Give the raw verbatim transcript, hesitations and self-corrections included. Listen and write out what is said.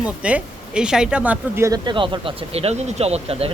মধ্যে এই শাড়িটা মাত্র দুই হাজার টাকা অফার পাচ্ছেন। এটাও কিন্তু চমৎকার, দেখেন।